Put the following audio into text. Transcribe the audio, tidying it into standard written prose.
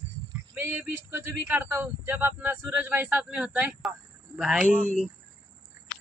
मैं ये बीस्ट को जब भी काटता हूँ जब अपना सूरज भाई साथ में होता है। भाई।